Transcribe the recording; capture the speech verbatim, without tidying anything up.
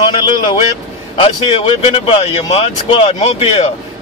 Honolulu whip. I see a whip in the bayou. Mod Squad, Mobile.